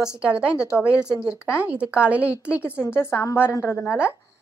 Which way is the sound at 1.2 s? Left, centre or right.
Centre.